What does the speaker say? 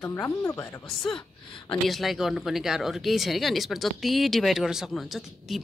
एकदम राम्रो भएर बस्छ। अनि यसलाई गर्नुपर्ने गाह्रो अरू केही छैन क्या। अनि यसबाट जति डिभाइड गर्न सक्नुहुन्छ त्यति।